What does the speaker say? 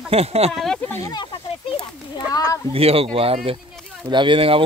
Para ver si mañana ya está crecida. Dios guarde. Ya vienen a